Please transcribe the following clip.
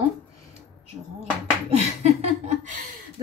Je range un peu.